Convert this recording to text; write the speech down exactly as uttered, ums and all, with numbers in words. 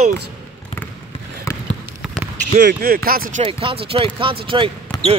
Good, good. Concentrate, concentrate, concentrate. Good.